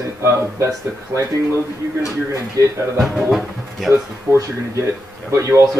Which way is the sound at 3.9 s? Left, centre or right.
Right.